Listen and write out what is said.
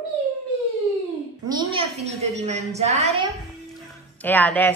Mimmi! Mimmi ha finito di mangiare. E adesso